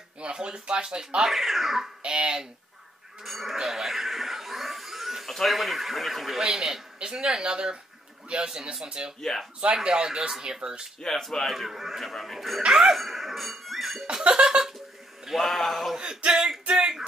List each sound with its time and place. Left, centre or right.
0.2 s speech: right
1.3 s speech: centre
2.0 s speech: right
3.3 s speech: centre
3.5 s a sound: centre
5.2 s speech: centre
11.0 s speech: centre
12.6 s speech: centre
12.9 s music: centre
14.0 s a sound: right
15.4 s speech: centre
16.0 s speech: right